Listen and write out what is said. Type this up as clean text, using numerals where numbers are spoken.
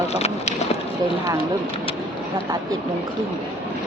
เราต้องเดินทางเริ่มสตาร์ท7โมงครึ่ง